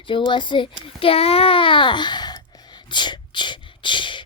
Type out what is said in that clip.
좋았을까?